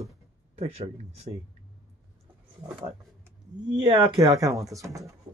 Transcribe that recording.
Picture you can see. So I thought, yeah, okay, I kind of want this one too.